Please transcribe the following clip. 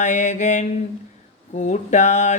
നായകൻ കൂട്ടാളി.